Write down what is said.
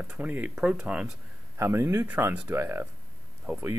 28 protons. How many neutrons do I have? Hopefully you